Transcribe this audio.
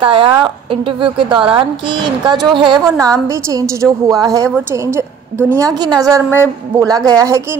बताया इंटरव्यू के दौरान कि इनका जो है वो नाम भी चेंज जो हुआ है वो चेंज दुनिया की नज़र में बोला गया है कि।